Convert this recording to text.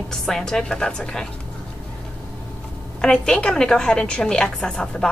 Slanted, but that's okay. And I think I'm going to go ahead and trim the excess off the bottom.